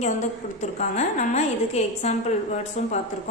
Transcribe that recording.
இங்கே வந்து கொடுத்துருக்காங்க. நம்ம இதுக்கு எக்ஸாம்பிள் வேர்ட்ஸும் பார்த்துருக்கோம்.